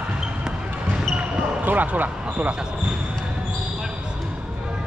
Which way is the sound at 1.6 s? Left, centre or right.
Right.